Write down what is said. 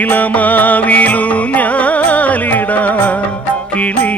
ഇളമാവിലു ഞാലിടാ കിളി.